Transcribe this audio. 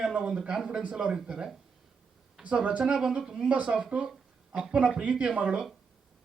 ಅನ್ನೋ ಒಂದು ಕಾನ್ಫಿಡೆನ್ಸಲ್ಲಿ ಅವ್ರು ಇರ್ತಾರೆ. ಸೊ ರಚನಾ ಬಂದು ತುಂಬ ಸಾಫ್ಟು, ಅಪ್ಪನ ಪ್ರೀತಿಯ ಮಗಳು.